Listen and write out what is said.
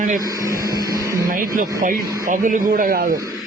నైట్లో పగులు కూడా కాదు.